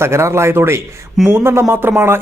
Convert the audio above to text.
തകരാറിലായതോടെ 3 എണ്ണം മാത്രമാണ്.